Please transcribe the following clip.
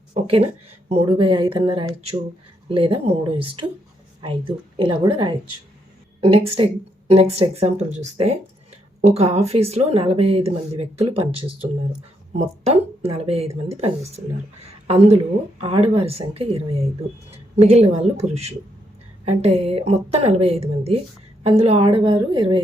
ఓకేనా? 3/5 అన్న రాయొచ్చు, లేదా 3:5 ఇలా కూడా రాయొచ్చు. నెక్స్ట్ ఎగ్జాంపుల్ చూస్తే, ఒక ఆఫీస్లో 45 మంది వ్యక్తులు పనిచేస్తున్నారు. మొత్తం 45 మంది పనిచేస్తున్నారు. అందులో ఆడవారి సంఖ్య 25, మిగిలిన వాళ్ళు పురుషులు. అంటే మొత్తం 45 మంది, అందులో ఆడవారు 25.